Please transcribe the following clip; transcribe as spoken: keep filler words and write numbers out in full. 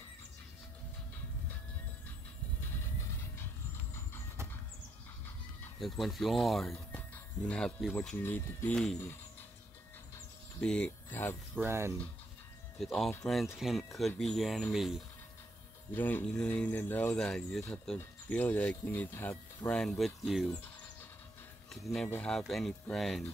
That's what you are. You don't have to be what you need to be. To be, to have a friend. Because all friends can could be your enemy. You don't, you don't need to know that. You just have to feel like you need to have a friend with you. Because you never have any friends.